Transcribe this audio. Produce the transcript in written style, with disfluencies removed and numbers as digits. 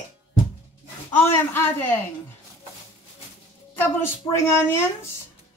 I am adding a couple of spring onions.